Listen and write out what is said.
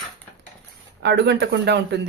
అడుగంటకుండా ఉంటుంది.